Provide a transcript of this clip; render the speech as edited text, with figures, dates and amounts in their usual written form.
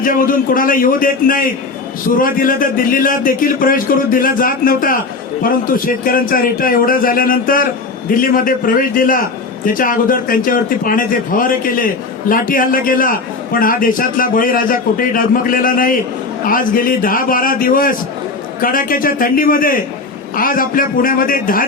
राज्यामधून कोणाला येऊ देत नाही. सुरुवातीला तर दिल्लीला देखील प्रवेश करून दिला जात नव्हता, परंतु शेतकऱ्यांचा रेटा एवढा झाल्यानंतर दिल्लीमध्ये प्रवेश दिला. त्याच्या अगोदर त्यांच्यावरती पाण्याचे फवारे केले, लाठी हल्ला केला, पण हा देशातला बळीराजा कुठेही डगमगलेला नाही. आज गेली 10-12 दिवस कडाक्याच्या थंडीमध्ये आज आपल्या पुण्यामध्ये 10